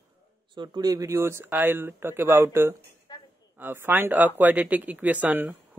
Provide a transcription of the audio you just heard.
So today videos I'll talk about find a quadratic equation.